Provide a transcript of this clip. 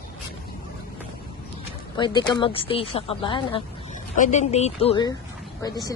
Pwede ka magstay sa cabana. Pwede day tour. Pwede sila.